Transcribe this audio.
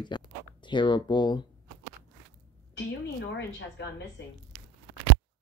Terrible. Do you mean Orange has gone missing?